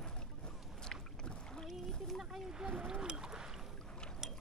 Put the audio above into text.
Maiitim na kayo dyan, oh.